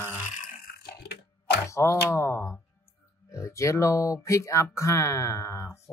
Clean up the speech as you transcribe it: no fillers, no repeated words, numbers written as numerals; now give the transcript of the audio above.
Aha. The yellow pickup car.